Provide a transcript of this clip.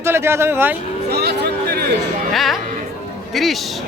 তাহলে দেওয়া যাবে ভাই? হ্যাঁ, 30।